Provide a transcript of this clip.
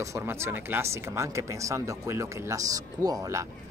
Formazione classica, ma anche pensando a quello che la scuola